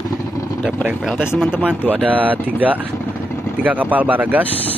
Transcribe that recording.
Ada proyek PLTS teman-teman. Tuh ada tiga kapal Baragas.